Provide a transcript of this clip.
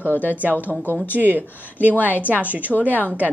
合的交通工具。另外，驾驶车辆感。